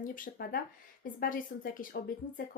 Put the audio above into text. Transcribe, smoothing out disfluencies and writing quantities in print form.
Nie przepadam, więc bardziej są to jakieś obietnice.